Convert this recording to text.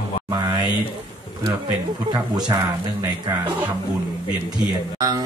ไม้เพื่อเป็นพุทธบูชาเนื่องในการทำบุญเวียนเทียน